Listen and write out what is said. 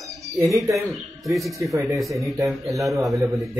Any time, 365 days, any time ಎಲ್ಲರೂ available ಇದ್ದೇ.